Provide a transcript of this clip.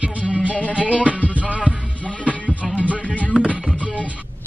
More and more every time. When you leave, I'm begging you not to go.